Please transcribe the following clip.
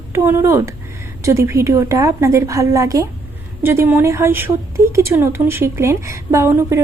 অনুরোধ, যদি ভিডিওটা আপনাদের ভালো লাগে, যদি মনে হয় সত্যিই কিছু নতুন শিখলেন বা অনুপ্রেরণা।